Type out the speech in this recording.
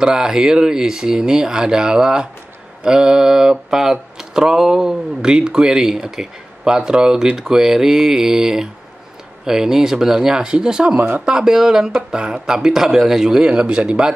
Terakhir di sini adalah patrol grid query. Oke, patrol grid query ini sebenarnya hasilnya sama, tabel dan peta, tapi tabelnya juga yang nggak bisa dibaca.